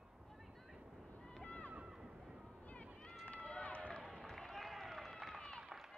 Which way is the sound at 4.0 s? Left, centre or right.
Centre.